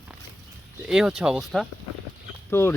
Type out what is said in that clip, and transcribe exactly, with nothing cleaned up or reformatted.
তো এই হচ্ছে অবস্থা। তো।